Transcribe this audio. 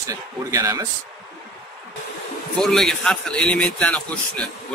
O'rganamiz. Formaga har xil elementlarni qo'shishni.